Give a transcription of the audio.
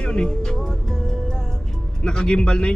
Yun eh. Nakagimbal na yun.